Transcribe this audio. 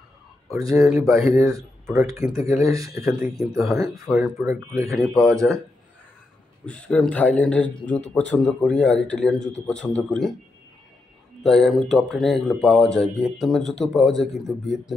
Originally বাহিরের product কিনতে গেলে এখান থেকে কিনতে হয়, ফরেন প্রোডাক্টগুলো এখানেই পাওয়া যায়। বিশেষ করে আমি থাইল্যান্ডের জুতো পছন্দ করি আর ইটালিয়ান জুতো পছন্দ করি, তাই আমি টপ 10-এ এগুলো পাওয়া যায়। ভিয়েতনামের জুতো পাওয়া যায়, কিন্তু ভিয়েতনাম।